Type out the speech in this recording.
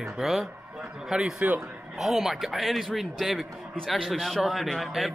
Bruh. How do you feel? Oh my God, and he's reading David. He's actually sharpening.